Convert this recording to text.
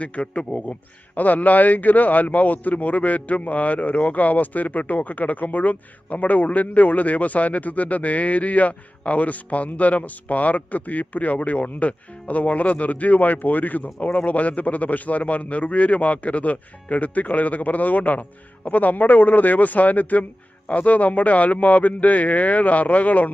കെട്ടുപോകും. അതല്ല എങ്കിൽ ആത്മാവ് ഒത്തിരി മുറിവേറ്റും രോഗാവസ്ഥയിൽപ്പെട്ടും ഒക്കെ കിടക്കുമ്പോഴും നമ്മുടെ ഉള്ളിന്റെ ഉള്ളിൽ ദൈവസാന്നിധ്യത്തിന്റെ നേരിയ ആ ഒരു സ്പന്ദനം, സ്പാർക്ക്, തീപ്പൊരി അവിടെ ഉണ്ട്. അത് വളരെ നിർജ്ജീവമായി പോയിരിക്കുന്നു. അതുകൊണ്ട് നമ്മൾ വചനത്തിൽ പറയുന്ന പരിശുദ്ധാത്മാവിനെ നിർവീര്യമാക്കരുത്, കെടുത്തിക്കളയരുതെന്നൊക്കെ പറയുന്നത് കൊണ്ടാണ്. അപ്പോൾ നമ്മുടെ ഉള്ളിലുള്ള ദൈവസാന്നിധ്യം അത് നമ്മുടെ ആത്മാവിന്റെ 7 അറകളുണ്ട്.